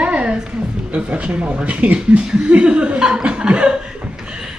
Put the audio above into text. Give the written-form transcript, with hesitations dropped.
Yes, Cassie. It's actually not working.